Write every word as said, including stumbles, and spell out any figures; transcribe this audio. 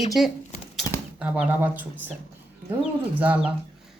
এই যে আবার আবার ছুটছে, দূর জ্বালা।